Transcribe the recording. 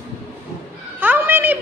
How many